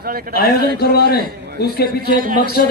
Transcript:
आयोजन करवा रहे हैं, उसके पीछे एक मकसद।